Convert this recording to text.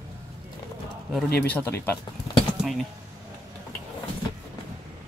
Baru dia bisa terlipat. Nah ini.